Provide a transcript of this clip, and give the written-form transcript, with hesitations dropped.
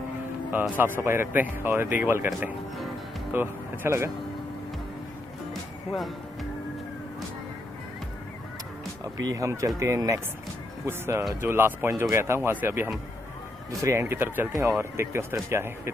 साफ सफाई रखते हैं और देखभाल करते हैं, तो अच्छा लगा। अभी हम चलते हैं नेक्स्ट उस जो लास्ट पॉइंट जो गया था वहाँ से अभी हम दूसरे एंड की तरफ चलते हैं और देखते हैं उस तरफ क्या है।